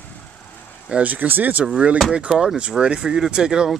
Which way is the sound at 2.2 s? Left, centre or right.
Centre.